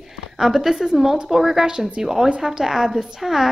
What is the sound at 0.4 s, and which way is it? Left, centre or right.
A woman's voice, centre.